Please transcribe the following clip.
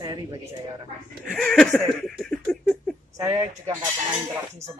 Misteri bagi saya orangnya. Misteri. Saya juga nggak pernah interaksi sama.